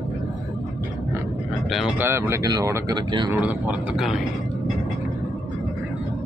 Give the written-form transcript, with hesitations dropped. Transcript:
8:45 ആയപ്പോഴേക്കും ലോഡൊക്കെ ഇറക്കി ഞങ്ങളിവിടുന്ന് പുറത്തൊക്കെ ഇറങ്ങി.